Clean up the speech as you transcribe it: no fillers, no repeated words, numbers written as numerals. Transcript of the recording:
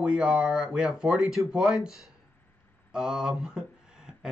We have 42 points.